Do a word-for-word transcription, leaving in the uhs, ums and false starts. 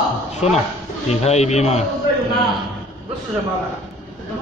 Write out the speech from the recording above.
说嘛，顶开一边嘛。不是什么。